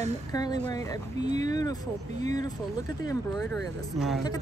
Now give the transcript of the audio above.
I'm currently wearing a beautiful, beautiful, look at the embroidery of this. Look at